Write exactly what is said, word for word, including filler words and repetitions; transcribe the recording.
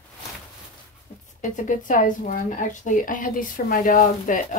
It's, it's a good size one. Actually, I had these for my dog that